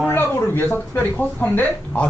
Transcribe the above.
콜라보를 위해서 특별히 커스텀된. 아.